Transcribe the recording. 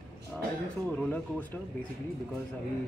I think so roller coaster basically, because अभी।